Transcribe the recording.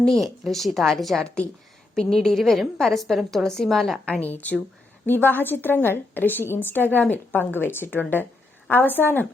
ഉണ്ണിയെ ഋഷി താലി ചാർത്തി. പിന്നീട് ഇരുവരും പരസ്പരം തുളസിമാല അണിയിച്ചു. വിവാഹ ചിത്രങ്ങൾ ഋഷി ഇൻസ്റ്റാഗ്രാമിൽ പങ്കുവച്ചിട്ടുണ്ട്. അവസാനം.